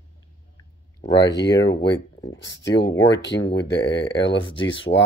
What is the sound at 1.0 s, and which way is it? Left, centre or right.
Speech, centre.